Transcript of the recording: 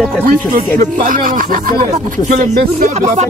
Oui, le palais en s'éclaire. Que le message de la